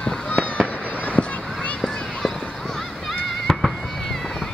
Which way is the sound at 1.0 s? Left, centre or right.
Left.